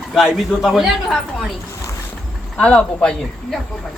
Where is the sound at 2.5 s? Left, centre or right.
Centre.